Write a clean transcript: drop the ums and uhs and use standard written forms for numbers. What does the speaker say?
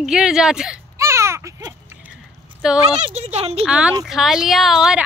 गिर जाता। तो आम खा लिया और।